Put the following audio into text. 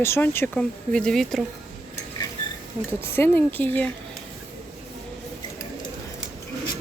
Капюшончиком від вітру. Тут синенькі є.